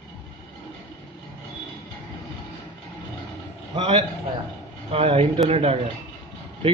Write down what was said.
हाँ, आया। आया, इंटरनेट आ गया। ठीक।